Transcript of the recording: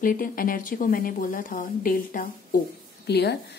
Splitting energy को मैंने बोला था delta O. Clear?